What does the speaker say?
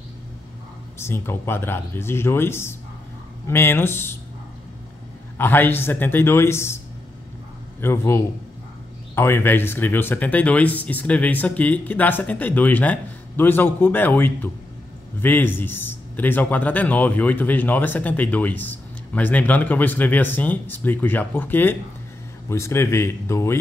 5 ao quadrado vezes 2, menos a raiz de 72. Eu vou, ao invés de escrever o 72, escrever isso aqui, que dá 72, né? 2 ao cubo é 8, vezes 3 ao quadrado é 9, 8 vezes 9 é 72. Mas lembrando que eu vou escrever assim, explico já por quê. Vou escrever 2.